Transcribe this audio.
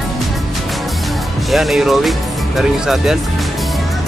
Ayan, heroic. Meron yung saddle.